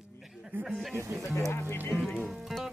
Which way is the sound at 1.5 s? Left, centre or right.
Left.